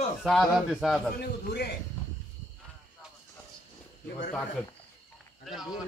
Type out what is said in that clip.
6 दात आहे, 6 दात. ताकद.